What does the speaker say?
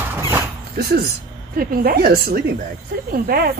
This is sleeping bag? Yeah, this is a sleeping bag. Sleeping bag.